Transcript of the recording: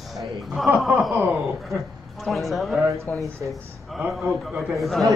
I hate you. Oh! 27? All right. 26. Oh, okay.